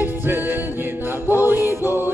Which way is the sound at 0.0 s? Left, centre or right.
Right.